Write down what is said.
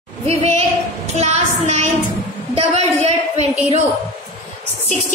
Vivek, class 9th, double digit 20 row. 60.